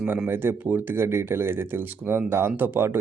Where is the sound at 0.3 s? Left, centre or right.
Right.